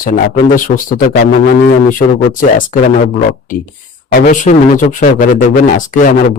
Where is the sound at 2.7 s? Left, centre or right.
Left.